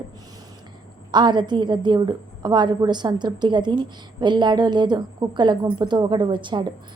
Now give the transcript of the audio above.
ఆ రతి దేవుడు. వారు కూడా సంతృప్తిగా తిని వెళ్ళాడో లేదో కుక్కల గుంపుతో ఒకడు వచ్చాడు.